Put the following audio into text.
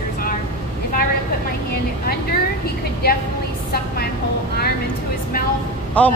Are. If I were to put my hand under, he could definitely suck my whole arm into his mouth. Oh.